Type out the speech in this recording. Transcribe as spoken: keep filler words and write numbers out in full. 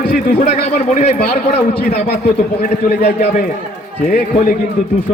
দুশো টাকা আমার মনে হয় বার করা উচিত আপাতত, পকেটে চলে যায় যাবে। চেক হলে কিন্তু দুশো।